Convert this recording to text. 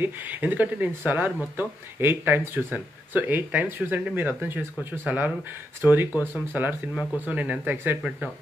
ఎందుకంటే నేను సలార్ మొత్తం 8 టైమ్స్ చూశాను. సో 8 టైమ్స్ చూసానంటే మీరు అర్థం చేసుకోవచ్చు సలార్ స్టోరీ కోసం, సలార్ సినిమా కోసం నేను ఎంత ఎక్సైట్మెంట్.